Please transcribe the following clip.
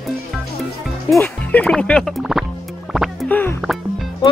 우와, 이거 뭐야?